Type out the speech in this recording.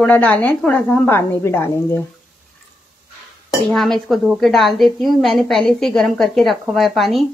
थोड़ा डालें, थोड़ा सा हम बाद में भी डालेंगे। तो यहाँ मैं इसको धो के डाल देती हूँ। मैंने पहले से गर्म करके रखा हुआ है पानी।